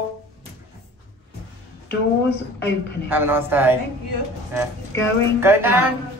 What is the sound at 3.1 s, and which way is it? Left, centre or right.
Speech, centre.